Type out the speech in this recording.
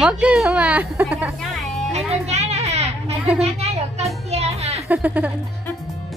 Pob kws mas.